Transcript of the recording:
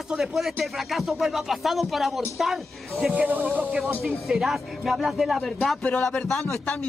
Después de este fracaso vuelvo a pasado para abortar. Y es que lo único que vos sincerás, me hablas de la verdad, pero la verdad no está en mi